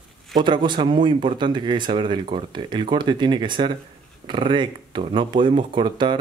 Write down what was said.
Otra cosa muy importante que hay que saber del corte. El corte tiene que ser recto, no podemos cortar.